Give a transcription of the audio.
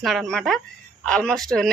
అనమాట. ఆల్మోస్ట్.